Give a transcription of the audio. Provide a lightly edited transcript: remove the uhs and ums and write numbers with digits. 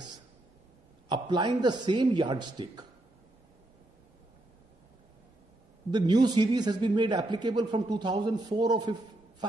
Applying the same yardstick, the new series has been made applicable from 2004 or 5.